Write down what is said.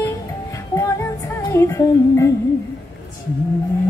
我俩才分离。情。